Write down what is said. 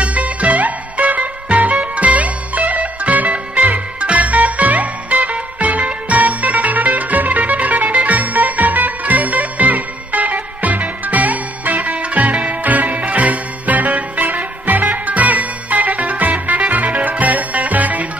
(no speech)